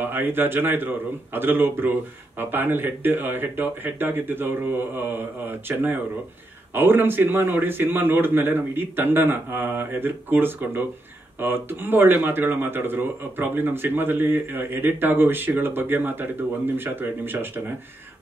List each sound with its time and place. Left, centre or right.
0.0 s speech: right